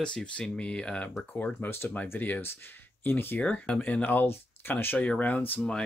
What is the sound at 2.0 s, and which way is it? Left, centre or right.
Speech, left.